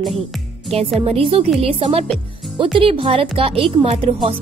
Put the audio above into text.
नहीं, कैंसर मरीजों के लिए समर्पित उत्तरी भारत का एकमात्र।